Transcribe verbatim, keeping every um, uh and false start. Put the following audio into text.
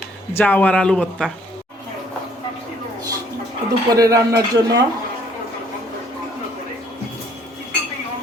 যাও আর আলু ভর্তা দুপুরে রান্নার জন্য।